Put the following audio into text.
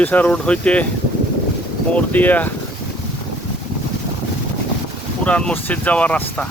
Road হইতে মোড় দিয়া পুরান মসজিদ যাওয়ার রাস্তা।